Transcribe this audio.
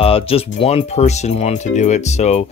Just one person wanted to do it, so